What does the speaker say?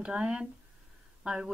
Diane. I